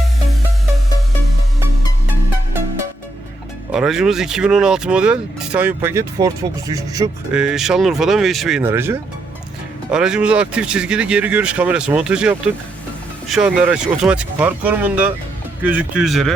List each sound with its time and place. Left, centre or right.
3.7 s speech: centre
7.3 s speech: centre